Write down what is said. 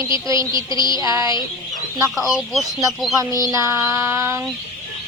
2023 ay nakaubos na po kami ng